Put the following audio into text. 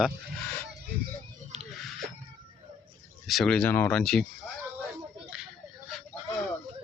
सगळी जनावरांची.